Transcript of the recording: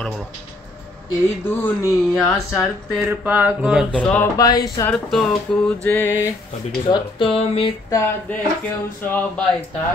বলো। এই দুনিয়া স্বার্থের পাগল, সবাই স্বার্থ খুঁজে, সত্য মিথ্যা দেখেও সবাই।